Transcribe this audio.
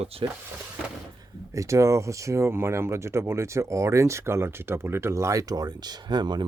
হচ্ছে এটা হচ্ছে মানে আমরা যেটা বলেছি অরেঞ্জ কালার, যেটা বলি এটা লাইট অরেঞ্জ, হ্যাঁ, মানে।